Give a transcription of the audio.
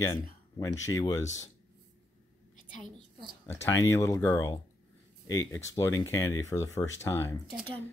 Again, when she was a tiny little girl, ate exploding candy for the first time. Dun, dun.